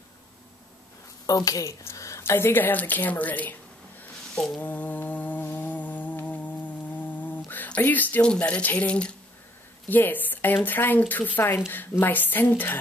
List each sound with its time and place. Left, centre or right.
1.2 s speech: left
1.9 s a sound: left
2.3 s speech: left
4.6 s mantra: left
8.3 s speech: centre